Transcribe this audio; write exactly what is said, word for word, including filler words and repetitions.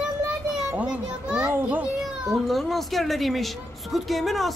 Aa, aa, o da onların askerleriymiş. Squid Game'in.